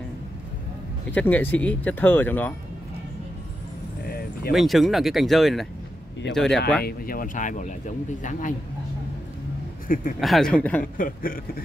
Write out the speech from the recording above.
Cái chất nghệ sĩ, chất thơ ở trong đó. Minh chứng là cái cành rơi này này. Cành rơi đẹp quá. Video bonsai bảo là giống cái dáng anh. À, giống dáng.